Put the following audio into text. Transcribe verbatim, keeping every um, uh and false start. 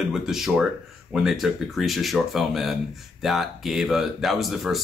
With the short, when they took the Krisha short film in, that gave a, that was the first